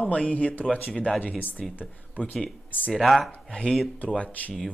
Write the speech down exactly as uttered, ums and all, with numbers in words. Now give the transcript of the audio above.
Uma irretroatividade restrita? Porque será retroativo.